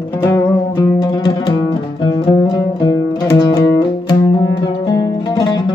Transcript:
(no speech)